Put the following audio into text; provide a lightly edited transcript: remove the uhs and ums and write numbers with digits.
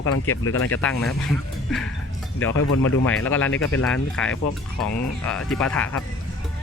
กำลังเก็บหรือกำลังจะตั้งนะครับ เดี๋ยวค่อยวนมาดูใหม่ แล้วก็ร้านนี้ก็เป็นร้านขายพวกของจิปาถะครับ